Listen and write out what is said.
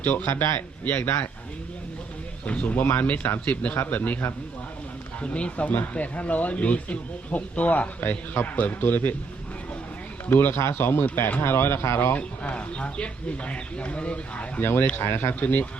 โจะคัดได้แยกได้ ส่วนสูงประมาณ1.30 เมตรนะครับ แบบนี้ครับ ชุดนี้28,500มี16ตัว ไปเข้าเปิดประตูเลยพี่ ดูราคา28,500ราคาร้อง ครับนี่ยังไม่ได้ขาย ยังไม่ได้ขายนะครับชุดนี้